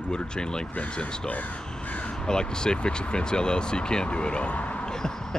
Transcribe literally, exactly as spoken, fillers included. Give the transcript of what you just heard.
Wood or chain link fence install. I like to say Fix a Fence L L C can do it all.